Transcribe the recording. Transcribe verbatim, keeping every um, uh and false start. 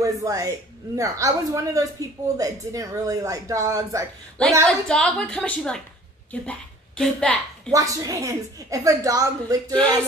Was like, no. I was one of those people that didn't really like dogs. Like, I Like a was, dog would come and she'd be like, get back, get back. Wash your hands. If a dog licked her, Yes.